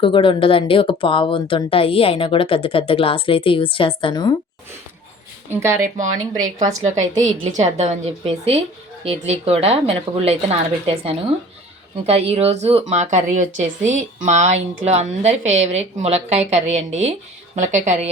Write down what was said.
కూడా ఉండదండి, ఒక పావు వంతు ఉంటాయి. అయినా కూడా పెద్ద పెద్ద గ్లాసులు అయితే యూజ్ చేస్తాను. ఇంకా రేపు మార్నింగ్ బ్రేక్ఫాస్ట్లోకి అయితే ఇడ్లీ చేద్దామని చెప్పేసి ఇడ్లీ కూడా మినపగుళ్ళు అయితే నానబెట్టేశాను. ఇంకా ఈరోజు మా కర్రీ వచ్చేసి మా ఇంట్లో అందరి ఫేవరెట్ ములక్కాయ కర్రీ అండి. ములక్కాయ కర్రీ.